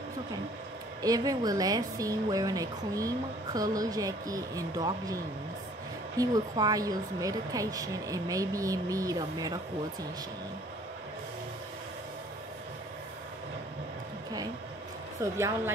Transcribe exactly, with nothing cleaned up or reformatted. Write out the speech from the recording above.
It's okay. Evan was last seen wearing a cream color jacket and dark jeans. He requires medication and may be in need of medical attention. Okay. So if y'all like